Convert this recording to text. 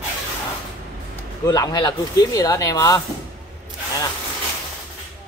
Đó. Cưa lọng hay là cưa kiếm gì đó anh em hả? Đây nè.